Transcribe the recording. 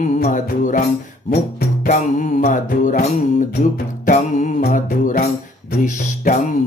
মধুরম মুক্তম মধুরম যুক্তম মধুরং দৃষ্টম।